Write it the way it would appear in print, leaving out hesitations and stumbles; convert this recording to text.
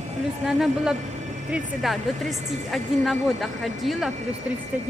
Плюс, наверное, было 30, да, до 31 доходила, плюс 31.